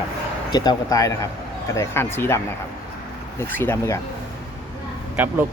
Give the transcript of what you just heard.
เจเตากระต่ายนะครับกระไดข้านสีดำนะครับ เล็กสีดำเหมือนกัน กับโล